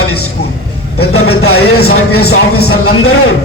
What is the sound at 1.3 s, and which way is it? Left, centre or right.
Speech, left.